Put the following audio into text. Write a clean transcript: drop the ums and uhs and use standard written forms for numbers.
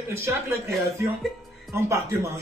Chaque création, on partait manger.